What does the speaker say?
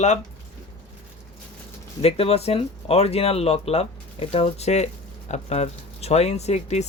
লাভ দেখতে পাচ্ছেন, original lock লাভ। এটা হচ্ছে আপনার 6 ইঞ্চি একটি।